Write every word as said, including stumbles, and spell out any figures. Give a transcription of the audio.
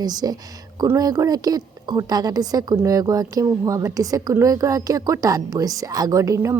কোনো এগৰাকীয়ে সূতা কাটিছে, কোনো এগৰাকীয়ে মহুৰা বাতিছে, কোনো এগৰাকীয়ে আকৌ তাঁত বৈছে। আগৰ দিনৰ।